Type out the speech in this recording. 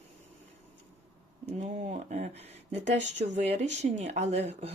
Ну, не те, що вирішені, але.